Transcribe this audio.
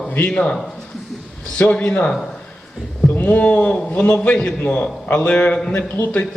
Війна. Все війна. Тому воно вигідно, але не плутайте.